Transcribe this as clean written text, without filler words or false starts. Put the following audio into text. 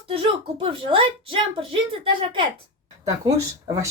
Жук купив жилет, джемпер, джинси та жакет. Також.